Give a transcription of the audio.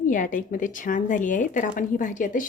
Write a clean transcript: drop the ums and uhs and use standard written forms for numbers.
या टाईपमध्ये छान झाली आहे. तर आपण ही भाजी आता